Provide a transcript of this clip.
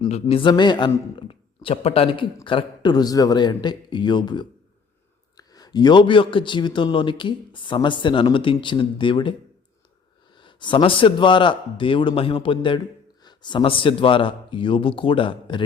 నిజమే అని చెప్పటానికి కరెక్ట్ రుజువు ఎవరే అంటే యోబు. యోబు యొక్క జీవితంలోనికి సమస్యను అనుమతించిన దేవుడే. సమస్య ద్వారా దేవుడు మహిమ పొందాడు. సమస్య ద్వారా యోబు కూడా.